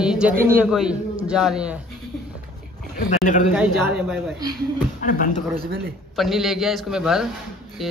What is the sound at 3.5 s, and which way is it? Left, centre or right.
Speech, centre.